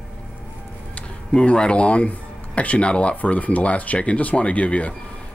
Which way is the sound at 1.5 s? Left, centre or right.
Left.